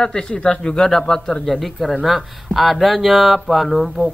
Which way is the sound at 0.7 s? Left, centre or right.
Centre.